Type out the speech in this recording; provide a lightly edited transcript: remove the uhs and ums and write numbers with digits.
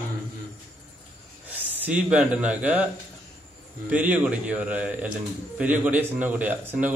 C பேண்டுனாக்கா பெரிய கொடைக்கு வர LNB. பெரிய கொடையா சின்ன கொடையா? சின்ன.